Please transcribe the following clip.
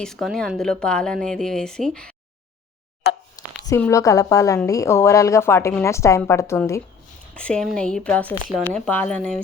తీసుకొని అందులో పాలు అనేది వేసి సిమ్లో కలపాలండి. ఓవరాల్గా 40 మినిట్స్ టైం పడుతుంది. సేమ్ నెయ్యి ప్రాసెస్లోనే పాలు అనేవి.